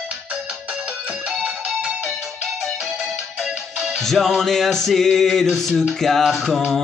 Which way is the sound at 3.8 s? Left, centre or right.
Centre.